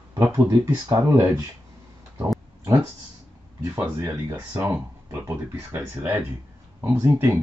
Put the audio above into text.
para poder piscar o LED. Então, antes de fazer a ligação para poder piscar esse LED, vamos entender.